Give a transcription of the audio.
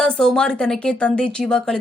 ಸೋಮಾರಿತನಕ್ಕೆ ತಂದೆ ಜೀವ.